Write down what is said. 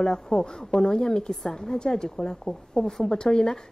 Onoonya mikisa nagyo agikolako. Obufumbo tolina.